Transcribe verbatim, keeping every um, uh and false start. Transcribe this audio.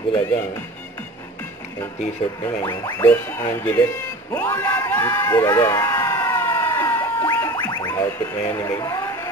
Bulaga, ha? Yung t-shirt ni May, ha? Los Angeles. Bulaga, ha? Ang outfit ngayon ni May.